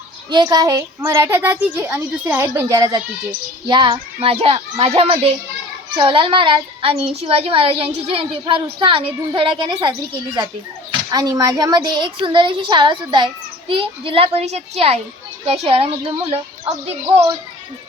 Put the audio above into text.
एक आहे मराठा जातीचे आणि दुसरे आहेत बंजारा जातीचे. या माझ्यामध्ये सेवालाल महाराज आणि शिवाजी महाराज यांची जयंती फार उत्साहाने, धुमधडाक्याने साजरी केली जाते. आणि माझ्यामध्ये एक सुंदर अशी शाळासुद्धा आहे, ती जिल्हा परिषदची आहे. त्या शाळेमधले मुलं अगदी गोड.